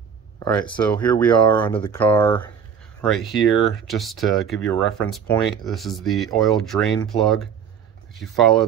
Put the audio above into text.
All right, so here we are under the car right here. Just to give you a reference point, this is the oil drain plug. If you follow